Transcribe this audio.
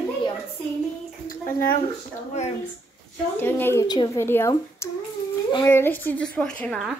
And now we're doing a YouTube video. And we're literally just watching that.